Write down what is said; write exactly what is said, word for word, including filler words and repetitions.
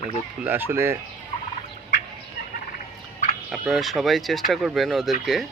আসলে আপনারা সবাই চেষ্টা করবেন ওদেরকে।